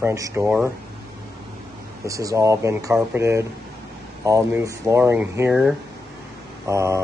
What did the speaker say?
French door. This has all been carpeted, all new flooring here.